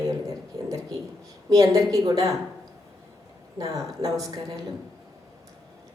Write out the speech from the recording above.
గారికి, అందరికీ, మీ అందరికీ కూడా నా నమస్కారాలు.